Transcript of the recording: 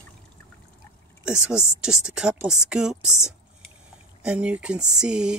This was just a couple scoops, and you can see